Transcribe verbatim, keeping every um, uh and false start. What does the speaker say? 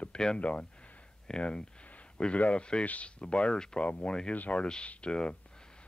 Depend on. And we've got to face the Byers problem. One of his hardest uh,